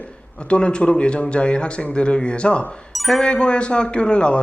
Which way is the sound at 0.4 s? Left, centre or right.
Left.